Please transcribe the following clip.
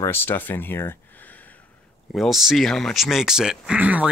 Our stuff in here. We'll see how much makes it. We're